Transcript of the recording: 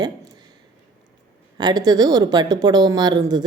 அடுத்தது ஒரு பட்டு புடவை மாதிரி இருந்தது.